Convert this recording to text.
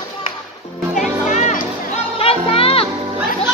Depensa!